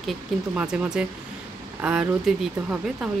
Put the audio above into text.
Cake কিন্তু মাঝে মাঝে রোদে দিতে হবে, তাহলে।